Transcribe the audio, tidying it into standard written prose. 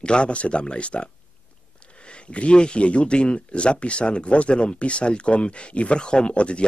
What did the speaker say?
Glava 17. Grijeh je Judin zapisan gvozdenom pisaljkom i vrhom od.